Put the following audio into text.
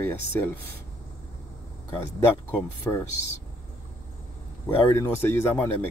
Yourself. Because that come first. We already know say you're a man that make.